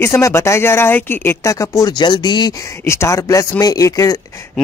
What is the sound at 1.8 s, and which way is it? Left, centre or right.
Speech, left.